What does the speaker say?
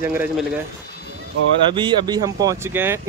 अंग्रेज मिल गए। और अभी अभी हम पहुंच चुके हैं।